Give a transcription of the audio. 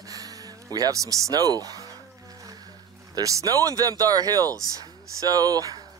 We have some snow. There's snow in them dar hills. So.